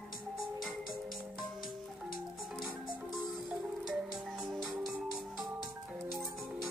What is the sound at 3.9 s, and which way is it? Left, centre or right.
Music, centre.